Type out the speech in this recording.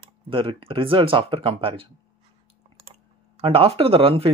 the results after comparison. And after the run phase